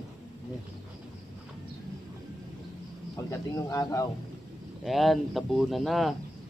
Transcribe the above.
Pagdating ng araw. Ayan, tabunan na.